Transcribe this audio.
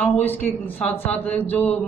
हो। इसके साथ साथ जो।